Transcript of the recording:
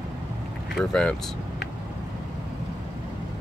Rear fans.